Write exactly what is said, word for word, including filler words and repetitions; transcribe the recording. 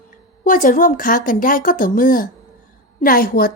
ว่าจะร่วมค้ากันได้ก็ต่อเมื่อ นายหัว